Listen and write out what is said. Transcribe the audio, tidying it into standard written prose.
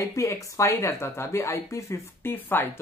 IPX5 रहता था, अभी IP55। तो